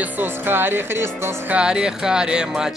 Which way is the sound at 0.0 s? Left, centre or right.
Right.